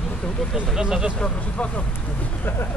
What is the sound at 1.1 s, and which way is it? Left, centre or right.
Speech, left.